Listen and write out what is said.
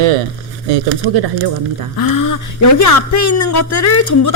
예, 좀 소개를 하려고 합니다. 아, 여기 앞에 있는 것들을 전부 다.